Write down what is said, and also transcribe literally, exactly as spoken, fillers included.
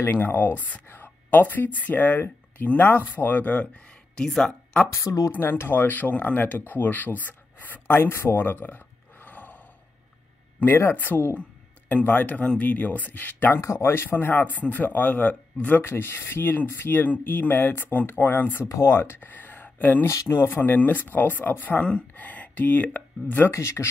Ellinghaus offiziell die Nachfolge dieser absoluten Enttäuschung Annette Kurschus einfordere. Mehr dazu in weiteren Videos. Ich danke euch von Herzen für eure wirklich vielen, vielen E-Mails und euren Support. Äh, nicht nur von den Missbrauchsopfern, die wirklich